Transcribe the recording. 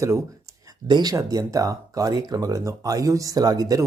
ದೇಶಾದ್ಯಂತ ಕಾರ್ಯಕ್ರಮಗಳನ್ನು ಆಯೋಜಿಸಲಾಗಿದ್ದರೂ.